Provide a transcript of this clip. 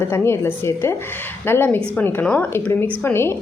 தண்ணியை இதில் சேர்த்து நல்லா மிக்ஸ் பண்ணிக்கணும். இப்படி மிக்ஸ் பண்ணி